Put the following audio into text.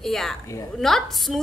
Yeah. Not smooth.